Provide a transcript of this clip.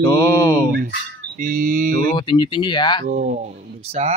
Tuh. Tuh, tinggi-tinggi ya. Tuh, besar.